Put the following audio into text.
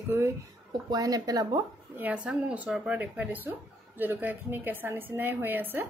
শুকুৱাই নেপেলাব। এয়া চাওক, মই ওচৰৰ পৰা দেখুৱাই দিছোঁ, জলকীয়াখিনি কেঁচা নিচিনাই হৈ আছে।